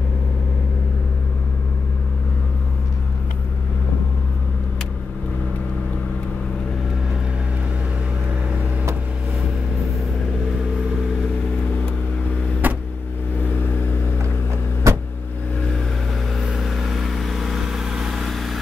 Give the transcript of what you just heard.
(no speech)